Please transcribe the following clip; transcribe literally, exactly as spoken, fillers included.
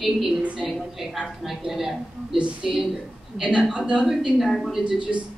Taking and saying, okay, how can I get at this standard? And the, the other thing that I wanted to just